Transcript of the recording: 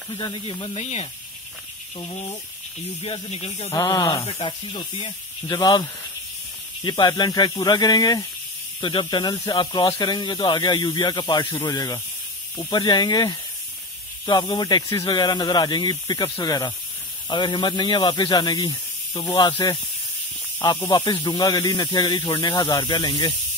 जाने की हिम्मत नहीं है तो वो अयूबिया से निकल के हाँ। पे टैक्सीज होती हैं। जब आप ये पाइपलाइन ट्रैक पूरा करेंगे तो जब टनल से आप क्रॉस करेंगे तो आगे अयूबिया का पार्ट शुरू हो जाएगा। ऊपर जाएंगे तो आपको वो टैक्सीज वगैरह नजर आ जाएंगी, पिकअप्स वगैरह। अगर हिम्मत नहीं है वापस जाने की तो वो आपसे आपको वापस डूंगा गली, नथिया गली छोड़ने का 1000 रुपया लेंगे।